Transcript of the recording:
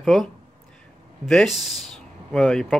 This, well, you probably